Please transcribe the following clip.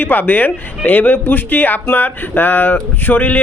পাবেন এবং পুষ্টি আপনার শরীরে।